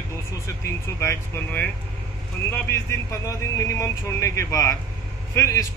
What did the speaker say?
200 से 300 बैग्स बन रहे हैं। 15-20 दिन, 15 दिन मिनिमम छोड़ने के बाद फिर इसको।